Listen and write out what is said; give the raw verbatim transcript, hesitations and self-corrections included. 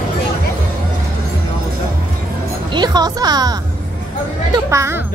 Ý khó sao? Được ba.